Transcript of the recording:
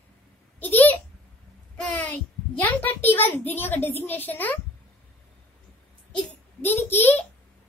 ఇది M31 దీని యొక్క డెసిగ్నేషన్. దీనికి.